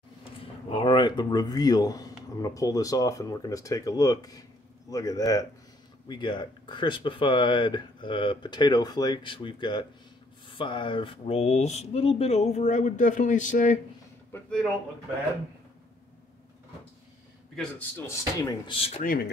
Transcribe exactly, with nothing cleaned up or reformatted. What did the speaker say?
All right, the reveal. I'm gonna pull this off and we're gonna take a look. Look at that. We got crispified uh, potato flakes. We've got five rolls, a little bit over, I would definitely say, but they don't look bad because it's still steaming, screaming.